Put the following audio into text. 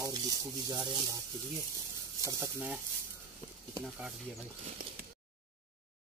और बिक्कू भी जा रहे हैं घास के लिए, तब तक मैं इतना काट दिया भाई।